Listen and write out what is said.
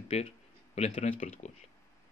Pair وال Internet Protocol.